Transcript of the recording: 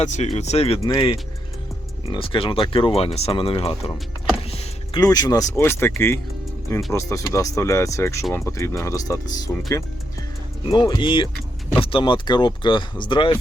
І це від неї, скажімо так, керування саме навігатором. Ключ у нас ось такий. Він просто сюди вставляється, якщо вам потрібно його достати з сумки. Ну і автомат коробка з драйв.